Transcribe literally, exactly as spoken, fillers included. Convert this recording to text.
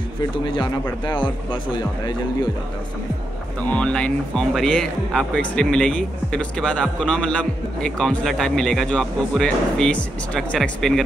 फिर तुम्हें जाना पड़ता है और बस हो जाता है, जल्दी हो जाता है उसमें। तो ऑनलाइन फॉर्म भरिए, आपको एक स्लिप मिलेगी। फिर उसके बाद आपको ना मतलब एक काउंसलर टाइप मिलेगा जो आपको पूरे fees structure explain कर।